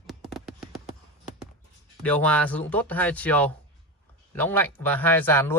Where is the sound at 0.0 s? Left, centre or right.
Centre.